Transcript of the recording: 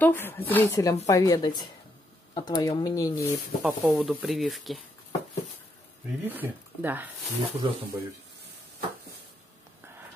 Готов зрителям поведать о твоем мнении по поводу прививки? Прививки? Да. Я их ужасно боюсь.